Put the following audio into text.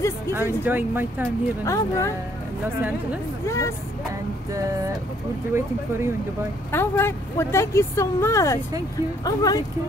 I'm enjoying my time here in Los Angeles. Yes. And we'll be waiting for you in Dubai. All right. Well, thank you so much. Thank you. All right. Take care.